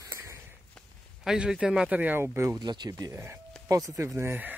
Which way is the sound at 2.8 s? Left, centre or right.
Right.